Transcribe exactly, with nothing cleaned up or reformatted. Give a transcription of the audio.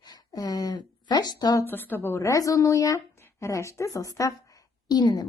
Weź to, co z Tobą rezonuje, resztę zostaw innym.